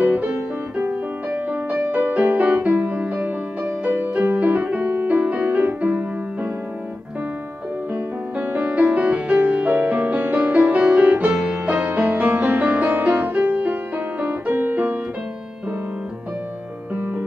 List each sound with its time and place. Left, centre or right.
0.0 s music: right
3.6 s music: right
7.9 s music: right